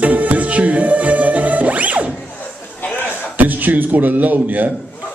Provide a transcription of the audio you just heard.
This tune, this tune's called Alone, yeah?